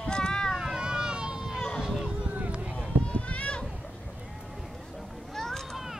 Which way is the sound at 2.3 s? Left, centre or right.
Right.